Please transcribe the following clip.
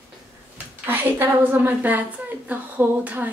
I hate that I was on my bad side the whole time.